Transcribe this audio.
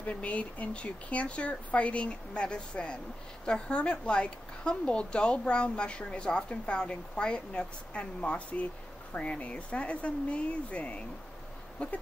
Been made into cancer-fighting medicine. The hermit-like, humble, dull brown mushroom is often found in quiet nooks and mossy crannies. That is amazing. Look at